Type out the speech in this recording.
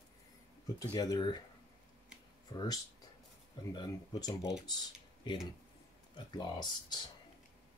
Put together first and then put some bolts in at last.